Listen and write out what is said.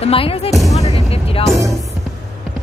The Miners at $250.